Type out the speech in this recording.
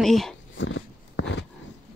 إيه.